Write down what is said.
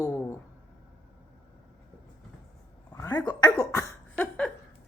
아이고, 아이고.